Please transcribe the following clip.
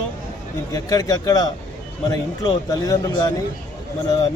దీనికి ఎక్కడికక్కడ మన ఇంట్లో తల్లిదండ్రులు కానీ మన.